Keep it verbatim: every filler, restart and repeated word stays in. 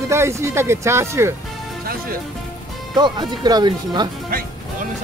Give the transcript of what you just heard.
大しいたけチャーシューチャーシューと味比べにします。はい、わかりました。